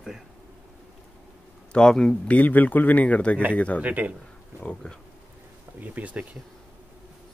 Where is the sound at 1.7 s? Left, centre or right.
Centre.